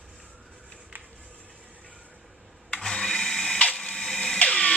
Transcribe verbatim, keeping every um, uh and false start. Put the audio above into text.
(no speech)